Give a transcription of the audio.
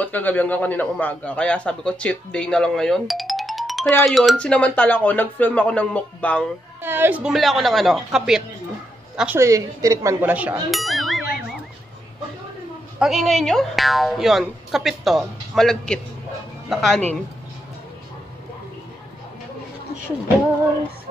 Kagabi hanggang kaninang umaga. Kaya sabi ko, cheat day na lang ngayon. Kaya yun, sinamantala ko, nag-film ako ng mukbang. Guys, bumili ako ng ano, kapit. Actually, tinikman ko na siya. Ang ingay nyo? Yun, kapit to. Malagkit na kanin. Ito siya, guys.